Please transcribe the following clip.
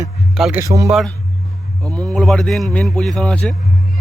কালকে সোমবার, মঙ্গলবার দিন মেন পজিশন আছে।